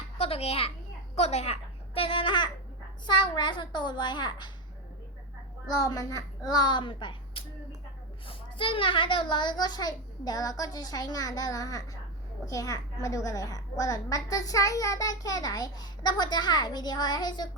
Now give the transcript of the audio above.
กดตรงนี้ฮะ กดเลยฮะจากนั้นนะฮะ สร้าง redstone ไว้ฮะ รอมันฮะ รอมันไป ซึ่งนะคะเดี๋ยวเราก็จะใช้งานได้แล้วฮะ โอเคฮะ มาดูกันเลยฮะ ว่ามันจะใช้งานได้แค่ไหนแล้วพอจะถ่ายวิดีโอให้ทุก